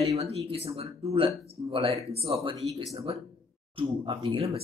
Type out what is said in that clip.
வந்து equation number 2ல involve ஆயிருக்கு. So அப்போ அது ஈக்குவேஷன் நம்பர் 2 அப்படிங்கிற நம்ம.